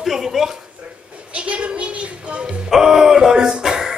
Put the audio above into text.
Veel verkocht. Ik heb een mini gekocht. Oh, nice.